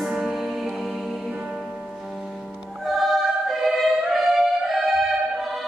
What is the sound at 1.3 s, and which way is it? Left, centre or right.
Music, centre.